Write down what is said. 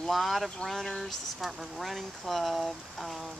A lot of runners, the Spartanburg Running Club.